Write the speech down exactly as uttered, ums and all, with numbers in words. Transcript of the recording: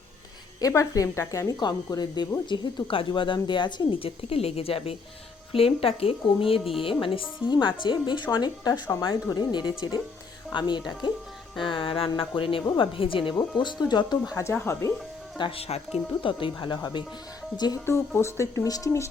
এবার ফ্লেমটাকে আমি কম করে দেব, যেহেতু কাজু বাদাম দেওয়া আছে নিচের থেকে লেগে যাবে। ফ্লেমটাকে কমিয়ে দিয়ে মানে সিম আছে বেশ অনেকটা সময় ধরে নেড়ে চেড়ে আমি এটাকে রান্না করে নেব বা ভেজে নেব। পোস্ত যত ভাজা হবে তার স্বাদ কিন্তু ততই ভালো হবে। যেহেতু পোস্ত একটু মিষ্টি মিষ্টি।